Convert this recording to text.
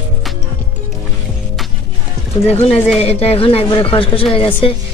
তো দেখুন এই যে এটা এখন একবারে খসখস হয়ে গেছে।